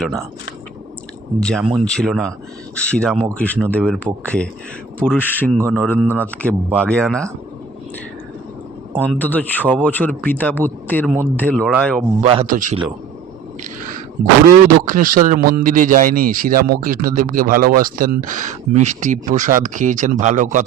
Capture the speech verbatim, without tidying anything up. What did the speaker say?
না। যেমন ছিল না শ্রীরামকৃষ্ণদেবের পক্ষে পুরুষ সিংহ নরেন্দ্রনাথকে বাগে আনা। অন্তত ছ বছর পিতা পুত্রের মধ্যে লড়াই অব্যাহত ছিল। ঘুরেও দক্ষিণেশ্বরের মন্দিরে যায়নি। শ্রীরামকৃষ্ণদেবকে ভালোবাসতেন, মিষ্টি প্রসাদ খেয়েছেন, ভালো কথা।